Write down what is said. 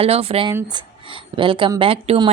Hello friends, welcome back to my.